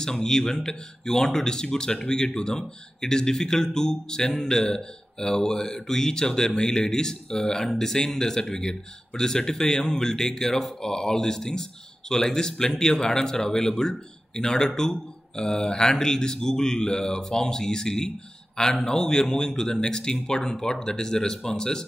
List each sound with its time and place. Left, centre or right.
0.0 s speech: centre